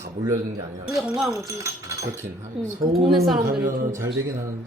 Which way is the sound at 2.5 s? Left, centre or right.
Centre.